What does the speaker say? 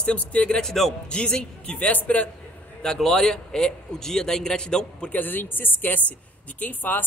Temos que ter gratidão. Dizem que véspera da glória é o dia da ingratidão, porque às vezes a gente se esquece de quem faz.